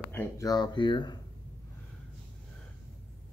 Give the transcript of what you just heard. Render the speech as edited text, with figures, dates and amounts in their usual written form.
Paint job here.